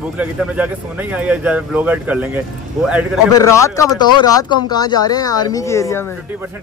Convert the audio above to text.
भूख लगी थी, हमें जाके सोना ही आई है, व्लॉग एडिट कर लेंगे वो एडिट करके। और फिर रात का बताओ, रात को हम कहाँ जा रहे हैं? आर्मी के एरिया में। 50%।